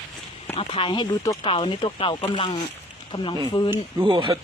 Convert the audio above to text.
เอาถ่ายให้ดูตัวเก่านี่ตัวเก่ากำลังฟื้น ดูว่า